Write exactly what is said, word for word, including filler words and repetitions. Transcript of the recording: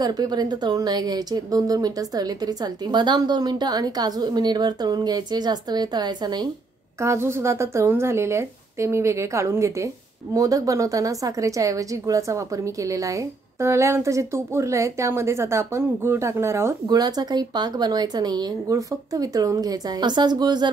करपेपर्यंत तळून नाही घ्यायचे, दोन दोन मिनिटंच तळले तरी चालतील. बदाम दोन मिनिटं आणि काजू मिनिटभर तळून घ्यायचे, जास्त वेळ तळायचा नाही. काजू सुद्धा आता तळून झालेले आहेत, ते मी वेगळे काढून घेते. मोदक बनवताना साखरेच्या ऐवजी गुळाचा वापर मी केलेला आहे. तळल्यानंतर जे तूप उरलंय त्यामध्येच आता आपण गुळ टाकणार आहोत. गुळाचा काही पाक बनवायचा नाहीये, गुळ फक्त वितळून घ्यायचा आहे. असाच गुळ जर